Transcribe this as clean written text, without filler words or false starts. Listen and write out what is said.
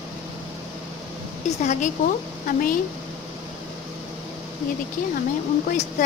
इस धागे को हमें, ये देखिए, हमें उनको इस तरह।